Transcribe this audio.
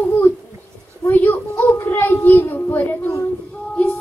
Могутній, мою Україну порятуй.